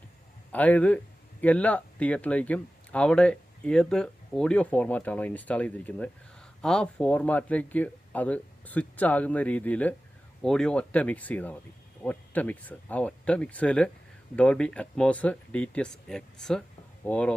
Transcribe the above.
അതായത് എല്ലാ തിയേറ്ററിലേക്കും അവിടെ ഏത് ഓഡിയോ ഫോർമാറ്റാണോ ഇൻസ്റ്റാൾ ചെയ്തിരിക്കുന്നത് ആ ഫോർമാറ്റിലേക്ക് അത് സ്വിച്ച് ആകുന്ന രീതിയിൽ ഓഡിയോ ഒറ്റ മിക്സ് ചെയ്താൽ മതി. ഒറ്റ മിക്സ്. ആ ഒറ്റ മിക്സിൽ ഡോൾബി അറ്റ്മോസ്, DTS:X, ഓരോ.